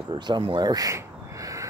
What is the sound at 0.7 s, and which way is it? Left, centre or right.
Speech, right.